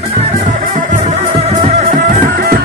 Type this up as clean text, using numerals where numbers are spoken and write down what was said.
(no speech)